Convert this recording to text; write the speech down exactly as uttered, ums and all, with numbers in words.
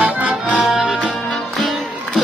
(no speech)